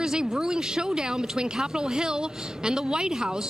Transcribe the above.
There's a brewing showdown between Capitol Hill and the White House.